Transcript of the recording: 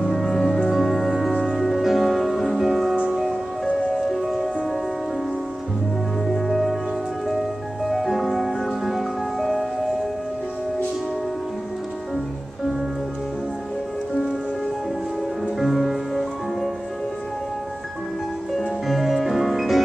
(no speech)